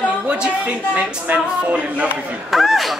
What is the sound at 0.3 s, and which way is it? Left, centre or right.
Speech, right.